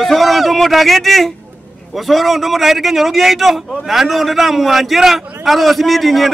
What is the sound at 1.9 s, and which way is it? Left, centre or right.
A man's voice, centre.